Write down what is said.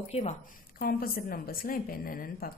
ஓகேவா? காம்போசிட் நம்பர்ஸ்லாம் இப்போ என்னென்னு பார்க்கலாம்.